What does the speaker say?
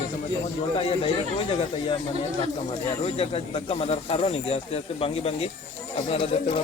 তখন জলটা ইয়া ডাইরেক্ট ওই জায়গাতে ইয়া মানে ধাক্কা মারে, আর ওই জায়গায় ধাক্কা মারার কারণে গিয়ে আস্তে আস্তে ভাঙ্গি ভাঙ্গি আপনারা দেখতে।